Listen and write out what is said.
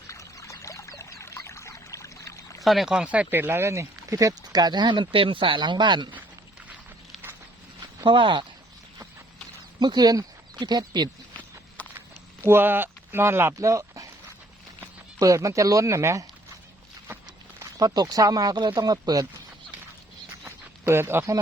เข้าในคลองไส้เป็ดแล้วนี่พี่เพชรกะจะให้มันเต็มสระหลังบ้าน เพราะว่า เมื่อคืนพี่เพชรปิด กลัวนอนหลับแล้ว เปิดมันจะล้นน่ะไหม พอตกเช้ามาก็เลยต้องมาเปิด ออกให้มัน